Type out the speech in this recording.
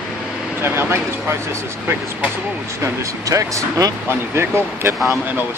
Jamie, I'll make this process as quick as possible. We're just going to do some checks on your vehicle. Yep. And obviously